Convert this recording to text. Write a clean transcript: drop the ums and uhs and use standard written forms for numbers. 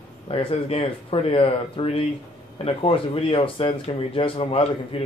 Like I said, this game is pretty 3D. And of course, the video settings can be adjusted on my other computer.